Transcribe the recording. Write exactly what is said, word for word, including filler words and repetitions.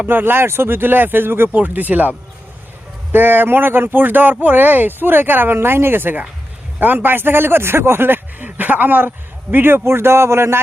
আপনার লাইয়ের ছবি তুলে ফেসবুকে পোস্ট দিছিলাম। তে মনে করেন পোস্ট দেওয়ার পরে চুরে কারাবার নাই নিয়ে গেছে গা। এখন বাইশটা খালি কথা বলে আমার ভিডিও পোস্ট দেওয়া বলে নাই।